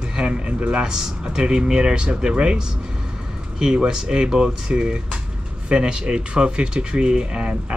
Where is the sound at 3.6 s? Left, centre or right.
Right.